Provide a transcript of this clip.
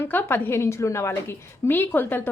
ఇంకా 15 ఇంచులు ఉన్న వాళ్ళకి మీ కొలతలతో.